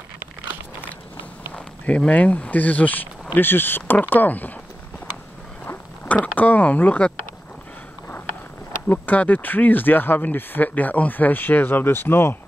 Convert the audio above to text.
Hey man, this is Crowcombe. Crowcombe, look at the trees. They are having their own fair shares of the snow.